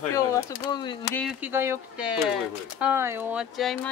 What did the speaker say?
今日はすごい売れ行きが良くて、はい、終わっちゃいま